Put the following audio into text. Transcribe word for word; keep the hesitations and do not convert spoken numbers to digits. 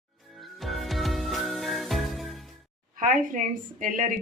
Hi friends, ಎಲ್ಲರಿಗೂ.